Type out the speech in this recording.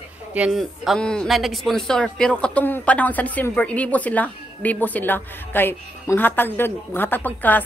Yan ang nag-sponsor, pero katong panahon sa December ibibo sila kay manghatag pagkas.